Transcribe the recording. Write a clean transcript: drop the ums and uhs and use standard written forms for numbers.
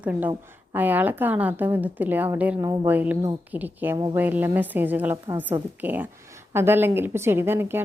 ഉണ്ടാവും. അയാളെ കാണാത്ത വിധത്തിൽ അവിടെ ഇരുന്ന് മൊബൈലും നോക്കിയിരിക്കുക, മൊബൈലിലെ മെസ്സേജുകളൊക്കെ ആസ്വദിക്കുക. അതല്ലെങ്കിൽ ഇപ്പോൾ ചെടി നനയ്ക്കുക.